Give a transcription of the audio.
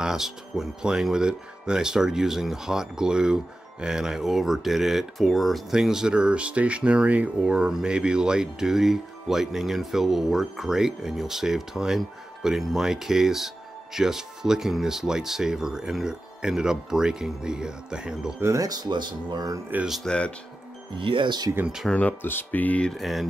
When playing with it. Then I started using hot glue and I overdid it. For things that are stationary or maybe light duty, lightning infill will work great and you'll save time. But in my case, just flicking this lightsaber ended up breaking the handle. The next lesson learned is that yes, you can turn up the speed and